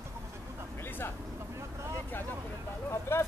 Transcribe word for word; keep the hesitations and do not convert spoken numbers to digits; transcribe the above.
Melissa, alguien que vaya por el balón. Atrás.